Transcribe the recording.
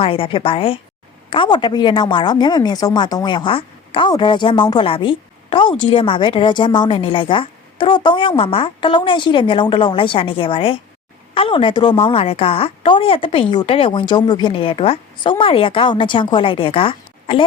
တွေသာဖြစ်ပါတယ်။ကားပေါ်တက်ပြီးတဲ့နောက်မှာတော့မျက်မမြင်စုန်းမ၃ယောက်ဟာကားကိုဒရကြမ်းမောင်းထွက်လာပြီးတောအုပ်ကြီးထဲမှာပဲဒရကြမ်းမောင်းနေနေလိုက်ကသူတို့၃ယောက်မှမှတလုံးနဲ့ရှိတဲ့မျက်လုံးတစ်လုံးလိုက်ရှာနေခဲ့ပါတယ်။အဲ့လိုနဲ့သူတို့မောင်းလာတဲ့ကားကတောရဲ့သစ်ပင်ကြီးကိုတက်တဲ့ဝင်ကျုံးမလို့ဖြစ်နေတဲ့အတွက်စုန်းမတွေကကားကိုနှစ်ခြမ်းခွဲလိုက်တဲ့အခါအလဲ